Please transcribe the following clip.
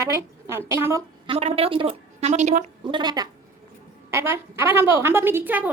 তারপরে এই হাম্বো, হাম্বো কটা ভোট পেলো? তিনটে ভোট। হাম্বো তিনটে ভোট, ভূত একটা। তারপর আবার হাম্বো, হাম্বো তুমি দিচ্ছ এখন।